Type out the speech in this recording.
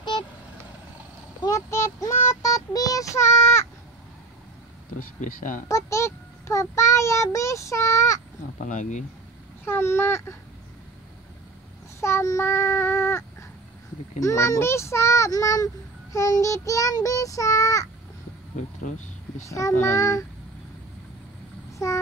Nyetit motor bisa. Terus bisa. Petik pepaya bisa. Apalagi? Sama Mam bikin robot. Bisa, Mam penelitian bisa. Terus bisa sama apa lagi?